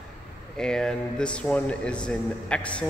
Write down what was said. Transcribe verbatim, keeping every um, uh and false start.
And this one is in excellent